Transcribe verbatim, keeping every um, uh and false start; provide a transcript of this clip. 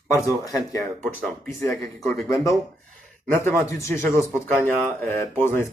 Bardzo chętnie poczytam wpisy, jak jakiekolwiek będą. Na temat jutrzejszego spotkania e, Poznań z